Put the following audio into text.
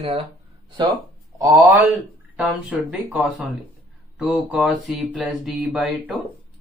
కదా. So all terms should be cos only. 2 cos C plus D by 2.